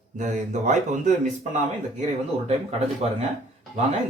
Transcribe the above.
இந்த வாய்ப்பை வந்து மிஸ் பண்ணாமல் இந்த கீரை வந்து ஒரு டைம் கடைஞ்சி பாருங்கள். வாங்க.